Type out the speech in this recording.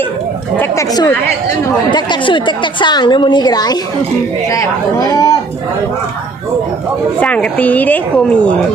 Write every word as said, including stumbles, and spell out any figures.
จักจักสูตร จักจักสูตรจักจักสร้างเนื้อมื้อนี้ก็ได้ แซ่บ สร้างกะตีเด้โคมี